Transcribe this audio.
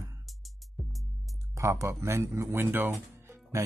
Pop-up window. Now